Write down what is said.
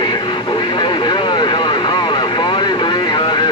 Hey, Judge on the corner, 4300.